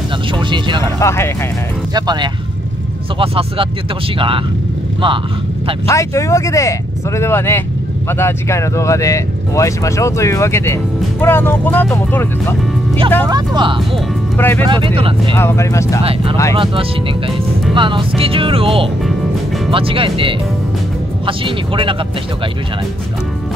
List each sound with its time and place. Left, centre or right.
0.3 s speech: centre
0.9 s speech: centre
2.0 s speech: centre
5.9 s speech: centre
13.3 s speech: centre
13.9 s speech: centre
14.6 s speech: right
15.3 s speech: centre
16.0 s speech: right
17.7 s speech: right